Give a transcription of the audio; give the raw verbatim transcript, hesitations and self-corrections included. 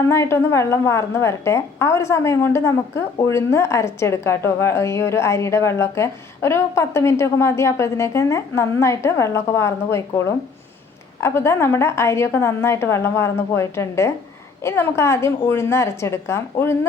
നന്നായിട്ടൊന്ന് വെള്ളം വാർന്ന് വരട്ടെ. ആ ഒരു സമയം കൊണ്ട് നമുക്ക് ഉഴുന്ന് അരച്ചെടുക്കാം കേട്ടോ. ഈ ഒരു അരിയുടെ വെള്ളമൊക്കെ ഒരു പത്ത് മിനിറ്റൊക്കെ മതി. അപ്പോഴത്തേക്ക് തന്നെ നന്നായിട്ട് വെള്ളമൊക്കെ വാർന്ന് പോയിക്കോളും. അപ്പോൾ ഇതാ നമ്മുടെ അരിയൊക്കെ നന്നായിട്ട് വെള്ളം വാർന്ന് പോയിട്ടുണ്ട്. ഇനി നമുക്ക് ആദ്യം ഉഴുന്ന് അരച്ചെടുക്കാം. ഉഴുന്ന്.